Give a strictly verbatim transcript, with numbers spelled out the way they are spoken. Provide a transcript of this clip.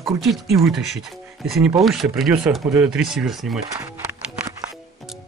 Крутить и вытащить. Если не получится, придется вот этот ресивер снимать.